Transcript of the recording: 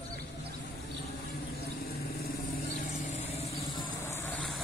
(no speech)